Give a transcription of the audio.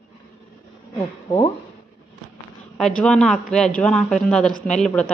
ಉಪ್ಪು, ಅಜ್ವಾನ ಹಾಕ್ರಿ. ಅಜ್ವಾನ ಹಾಕೋದ್ರಿಂದ ಅದ್ರ ಸ್ಮೆಲ್ ಬಿಡುತ್ತೆ.